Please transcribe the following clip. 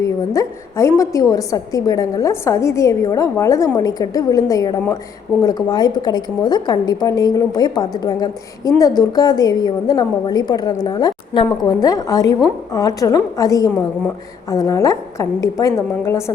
வந்து 51 சக்தி பீடங்களில் சதி தேவியோட வலது மணிக்கட்டு விழுந்த இடமா. உங்களுக்கு வாய்ப்பு கிடைக்கும் போது கண்டிப்பாக நீங்களும் போய் பார்த்துட்டு வாங்க. இந்த துர்கா தேவியை வந்து நம்ம வழிபடுறதுனால நமக்கு வந்து அறிவும் ஆற்றலும் அதிகமாகுமா. அதனால் கண்டிப்பாக இந்த மங்கள.